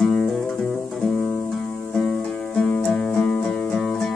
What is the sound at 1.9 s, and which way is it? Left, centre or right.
Music, centre.